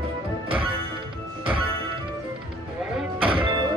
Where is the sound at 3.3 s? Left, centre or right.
Centre.